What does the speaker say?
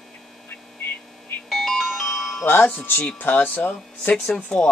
Well, that's a cheap puzzle. 6 and 4.